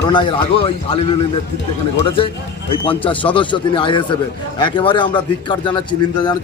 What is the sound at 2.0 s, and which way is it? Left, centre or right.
Speech, centre.